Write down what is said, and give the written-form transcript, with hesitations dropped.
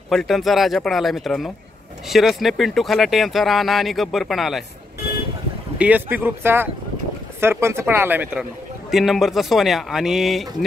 फलटणचा राजा पण आलाय मित्रांनो. शिरसने पिंटू खलाटे यांचा राणा आणि गब्बर पण आलाय. DSP ग्रुपचा सरपंच पण आलाय मित्रांनो. 3 नंबरचा सोन्या आणि.